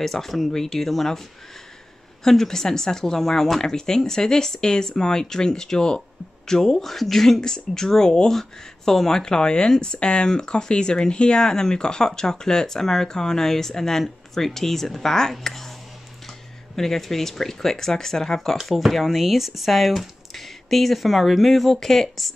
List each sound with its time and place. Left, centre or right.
0.0 s speech: centre
2.2 s speech: centre
16.7 s speech: centre
18.7 s speech: centre